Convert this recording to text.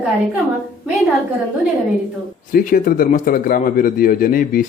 ಕಾರ್ಯಕ್ರಮ ಮೇ 4ರಂದು ನೆರವೇರಿತು. ಶ್ರೀ ಕ್ಷೇತ್ರ ಧರ್ಮಸ್ಥಳ ಗ್ರಾಮಾಭಿವೃದ್ಧಿ ಯೋಜನೆ.